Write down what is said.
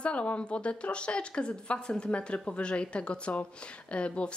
Zalałam wodę troszeczkę ze 2 cm powyżej tego, co było.